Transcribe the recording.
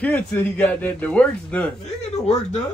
Here till he got that the work's done. He got the work done.